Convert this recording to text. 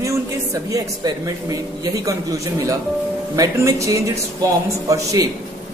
उनके सभी एक्सपेरिमेंट में यही कंक्लूजन मिला, मैटर में change its forms और शेप।